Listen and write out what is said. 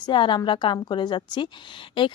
আর আমরা কাম করে যাচ্ছি।